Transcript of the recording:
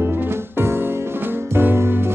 (no speech)